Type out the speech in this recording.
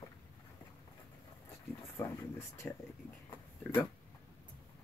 Just need to find this tag. There we go.